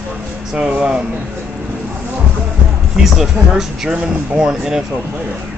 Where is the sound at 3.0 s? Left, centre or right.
Centre.